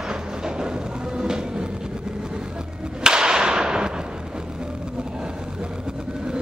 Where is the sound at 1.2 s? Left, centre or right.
Right.